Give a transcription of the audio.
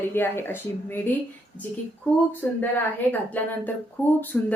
आहे अशी मेडी, जी की खूप सुंदर आहे, घातल्यानंतर खूप सुंदर.